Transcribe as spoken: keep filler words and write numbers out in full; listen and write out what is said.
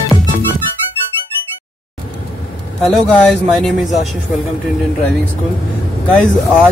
Hello guys, my name is Ashish, welcome to Indian Driving School. Guys, आज।